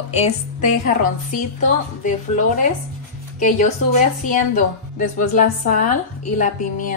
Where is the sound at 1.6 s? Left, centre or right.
Left.